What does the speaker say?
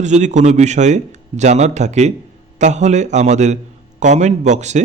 যদি কোনো বিষয়ে জানার থাকে, তাহলে আমাদের কমেন্ট বক্সে।